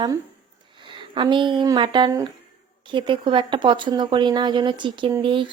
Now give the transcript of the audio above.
আমি মাটন খেতে খুব একটা পছন্দ করি না, ওই জন্য চিকেন দিয়েই।